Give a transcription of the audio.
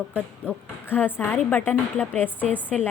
ఒక్కసారి బటన్ ఇట్లా ప్రెస్ చేస్తే.